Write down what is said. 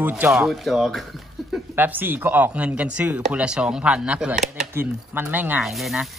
ดูจอก ดูจอก เป๊ปซี่ก็ออกเงินกันซื้อผู้ละ 2,000 นะ เผื่อจะได้กิน มันไม่ง่ายเลยนะ